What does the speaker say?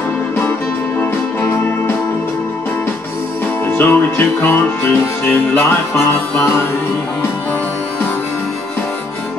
There's only two constants in life I find.